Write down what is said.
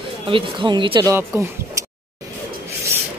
अभी दिखाऊंगी, चलो आपको।